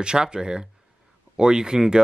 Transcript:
Chapter here, or you can go.